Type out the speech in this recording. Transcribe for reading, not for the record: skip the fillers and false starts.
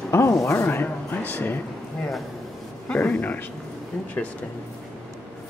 Oh, all right. I see. Yeah. Very nice. Interesting.